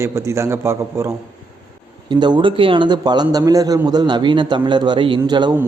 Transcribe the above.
பற்றி தாங்க பார்க்க போகிறோம். இந்த உடுக்கையானது பழந்தமிழர்கள் முதல் நவீன தமிழர் வரை இன்றளவும்.